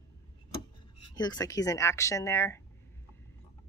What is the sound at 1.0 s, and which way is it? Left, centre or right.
A woman's voice, centre.